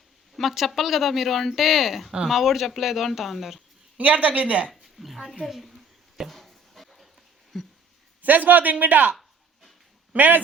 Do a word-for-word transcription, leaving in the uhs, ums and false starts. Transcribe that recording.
మాకు చెప్పాలి కదా మీరు అంటే, మా వాడు చెప్పలేదు అంటా అన్నారు. ఇంకేడ తగిలిందే? చేసుకోవద్దు ఇంక బిడ్డ మేమే.